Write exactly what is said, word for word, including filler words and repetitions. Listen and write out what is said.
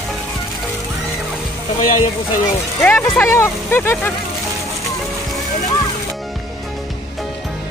Sa mayaya po sa'yo. Yeah, po sa'yo.